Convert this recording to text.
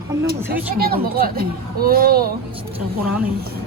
한 명당 세 개씩 세 개는 먹어야 돼. 오. 진짜 뭘 하네.